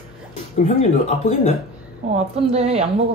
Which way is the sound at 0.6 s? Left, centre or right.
Left.